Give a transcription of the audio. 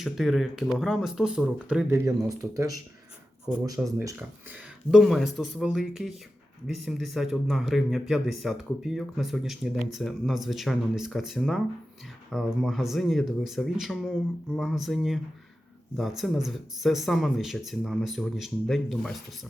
4 кг 143,90. Теж хороша знижка. Доместос великий, 81 гривня 50 копійок. На сьогоднішній день це надзвичайно низька ціна. В магазині, я дивився в іншому магазині. Да, це сама нижча ціна на сьогоднішній день Доместоса.